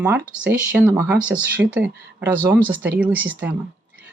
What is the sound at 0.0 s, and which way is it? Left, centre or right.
Speech, centre.